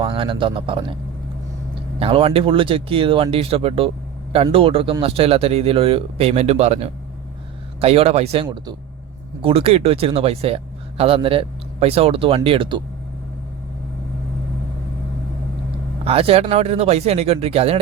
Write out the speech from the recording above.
വാങ്ങാൻ എന്താണെന്ന് പറഞ്ഞ്. ഞങ്ങൾ വണ്ടി ഫുള്ള് ചെക്ക് ചെയ്ത് വണ്ടി ഇഷ്ടപ്പെട്ടു. രണ്ട് കൂട്ടർക്കും നഷ്ടമില്ലാത്ത രീതിയിലൊരു പേയ്മെൻറ്റും പറഞ്ഞു. കൈയോടെ പൈസയും കൊടുത്തു. കുടുക്ക ഇട്ട് വെച്ചിരുന്ന പൈസയാണ് അത്. അന്നേരം പൈസ കൊടുത്തു വണ്ടി എടുത്തു. ആ ചേട്ടൻ അവിടെ ഇരുന്ന് പൈസ എണ്ണിക്കൊണ്ടിരിക്കുക. അതിനിടെ.